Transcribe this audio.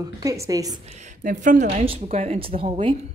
Great space. Then from the lounge, we'll go out into the hallway.